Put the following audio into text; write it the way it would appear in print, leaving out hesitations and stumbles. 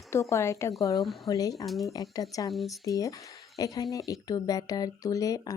তো কড়াইটা গরম হলেই আমি একটা চামচ দিয়ে এখানে একটু ব্যাটার তুলে।